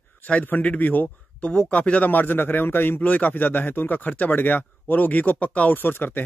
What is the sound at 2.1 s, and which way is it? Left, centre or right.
A man's voice, left.